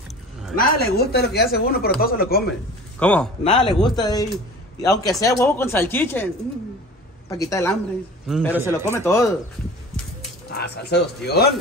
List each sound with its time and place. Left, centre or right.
0.6 s speech: left
3.0 s a man's voice: centre
3.4 s speech: centre
7.2 s speech: centre
8.5 s speech: centre
8.9 s speech: centre
10.5 s speech: left